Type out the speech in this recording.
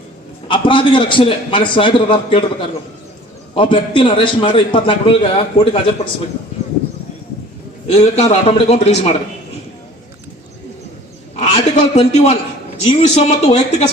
ಅಪರಾಧಿಗೆ ರಕ್ಷಣೆ. ಮನೆ ಸಾಹೇಬ್ರ ಅದಾರ, ಕೇಳಿರ್ಬೇಕಾದ್ರೆ ನೀವು. ಒಬ್ಬ ವ್ಯಕ್ತಿನ ಅರೆಸ್ಟ್ ಮಾಡಿ 24 ಒಳಗೆ ಕೋರ್ಟಿಗೆ ಹಾಜರುಪಡಿಸ್ಬೇಕು. ಇಲ್ಲಕ್ಕಾದ್ರೆ ಆಟೋಮೆಟಿಕ್ ಒಂದು ರಿಲೀಸ್ ಮಾಡ್ಬೇಕು. ಆರ್ಟಿಕಲ್ 21, ಜೀವಿಸುವ ಮತ್ತು ವೈಯಕ್ತಿಕ.